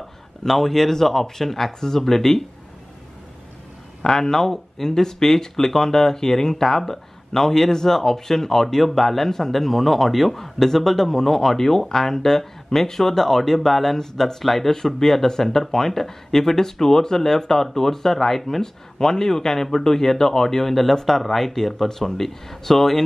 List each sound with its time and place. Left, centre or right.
0.5 s speech: centre
4.0 s speech: centre
14.4 s speech: centre
18.6 s speech: centre